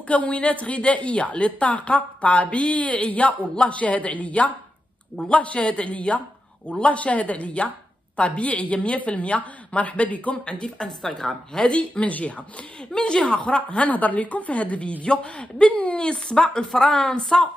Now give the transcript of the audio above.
مكونات غذائية للطاقة طبيعية، والله شاهد عليا، والله شاهد عليا، والله شاهد عليا، طبيعية 100%. مرحبا بكم عندي في انستغرام. هذه من جهة. من جهة أخرى هنهضر لكم في هذا الفيديو بالنسبة لفرنسا.